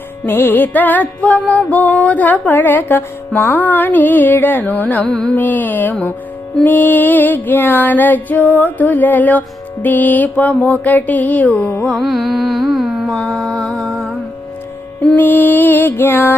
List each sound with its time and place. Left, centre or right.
0.3 s music: left
5.0 s carnatic music: centre
5.3 s music: left
9.8 s a sound: left
11.9 s carnatic music: centre
13.1 s music: centre
15.1 s music: left